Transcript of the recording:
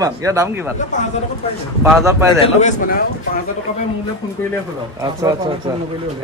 ইয়াৰ দাম কিমান? 5000 টকাত পাই যায়। 5000 পাই যায় ন? মানে আৰু 5000 টকা পাই মোলৈ ফোন কৰিলেই হ'ল আৰু। আচ্ছা।